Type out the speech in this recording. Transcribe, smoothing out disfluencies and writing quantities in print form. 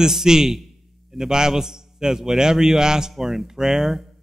The sea. And the Bible says, whatever you ask for in prayer,